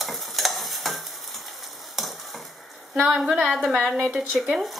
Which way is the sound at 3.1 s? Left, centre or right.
Centre.